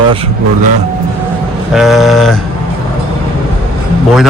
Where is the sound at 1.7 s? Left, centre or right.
Centre.